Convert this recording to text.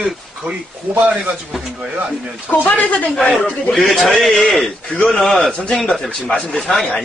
거의 고발해가지고 된 거예요? 아니면 고발해서 된 거예요? 어떻게 된 거예요? 저희 그거는 선생님한테 지금 말씀드릴 상황이 아니에요.